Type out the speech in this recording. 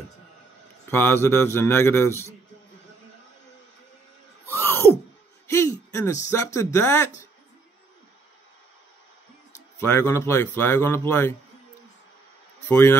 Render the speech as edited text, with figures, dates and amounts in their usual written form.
Positives and negatives. Woo! He intercepted that. Flag on the play. Flag on the play. 49.